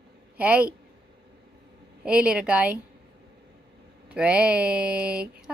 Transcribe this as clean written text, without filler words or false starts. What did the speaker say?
Hey. Hey, little guy. Drake.